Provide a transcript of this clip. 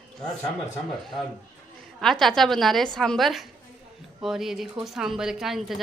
सांभर सांभर। आज चाचा बना रहे सांभर और ये देखो सांभर का इंतजार।